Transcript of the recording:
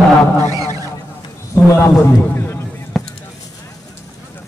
Sunapasi.